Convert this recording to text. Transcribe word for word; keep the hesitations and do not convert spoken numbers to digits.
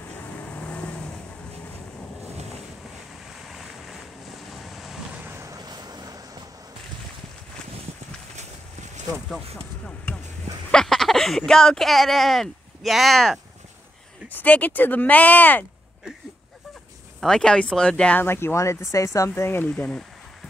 Go, go, go, go, go. Go, Cannon! Yeah! Stick it to the man! I like how he slowed down like he wanted to say something and he didn't.